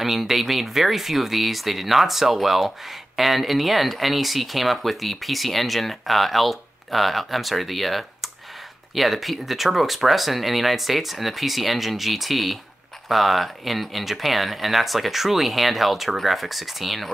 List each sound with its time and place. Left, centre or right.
0.0 s speech: centre